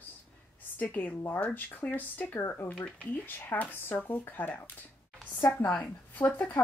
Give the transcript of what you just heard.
Stick a large clear sticker over each half circle cutout. Step 9. Flip the cover.